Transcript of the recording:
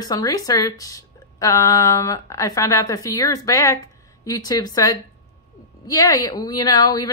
Some research, I found out that a few years back, YouTube said, yeah, you know, even